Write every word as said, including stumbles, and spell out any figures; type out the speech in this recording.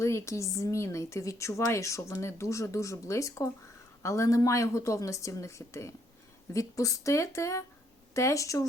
Якісь зміни, і ти відчуваєш, що вони дуже-дуже близько, але немає готовності в них іти. Відпустити те, що